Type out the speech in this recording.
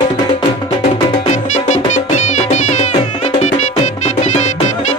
(no speech)